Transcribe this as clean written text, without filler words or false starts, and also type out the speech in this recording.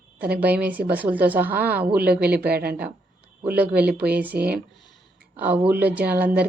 తనకు భయం వేసి బస్సులతో సహా ఊళ్ళోకి వెళ్ళిపోయాడంట. ఊళ్ళోకి వెళ్ళిపోయేసి ఆ ఊళ్ళో జనాలందరికీ.